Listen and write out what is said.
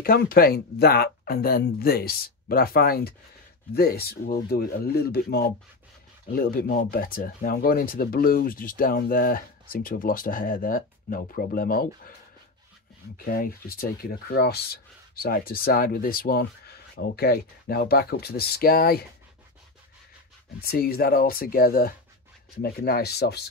You can paint that and then this, but I find this will do it a little bit more better. Now I'm going into the blues just down there. Seem to have lost a hair there. No problemo. Okay, just take it across side to side with this one. Okay, now back up to the sky and tease that all together to make a nice soft